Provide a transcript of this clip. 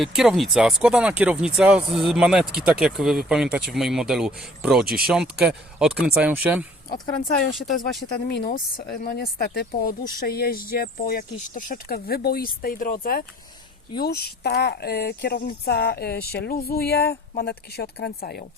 Kierownica, składana kierownica, manetki, tak jak pamiętacie w moim modelu Pro 10, odkręcają się. Odkręcają się, to jest właśnie ten minus. No niestety, po dłuższej jeździe, po jakiejś troszeczkę wyboistej drodze, już ta kierownica się luzuje, manetki się odkręcają.